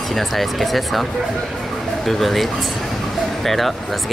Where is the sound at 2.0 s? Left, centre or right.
Centre.